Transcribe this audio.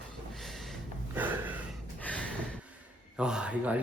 와, 이거.